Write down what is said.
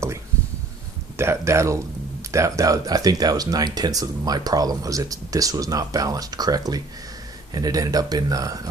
I think that was 9/10 of my problem, was this was not balanced correctly, and it ended up in a